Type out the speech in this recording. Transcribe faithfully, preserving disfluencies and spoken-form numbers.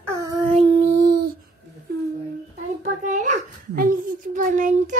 अनि अनि पकाएर अनि बनाइन्छ।